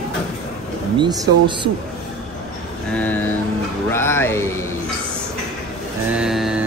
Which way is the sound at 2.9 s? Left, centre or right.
Centre.